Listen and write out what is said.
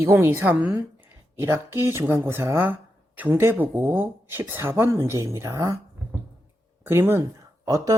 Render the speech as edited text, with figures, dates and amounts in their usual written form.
2023 1학기 중간고사 중대부고 14번 문제입니다. 그림은 어떤